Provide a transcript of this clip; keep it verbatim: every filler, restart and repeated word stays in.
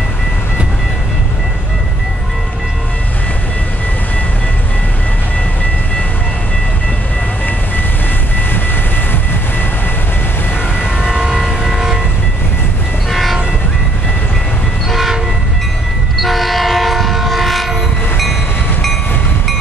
(no speech)